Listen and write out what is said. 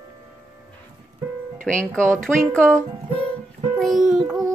Twinkle, twinkle. Twinkle.